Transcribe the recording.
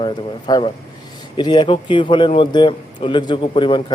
Fibre. এটি একক kiwi ফলের মধ্যে উল্লেখযোগ্য পরিমাণ।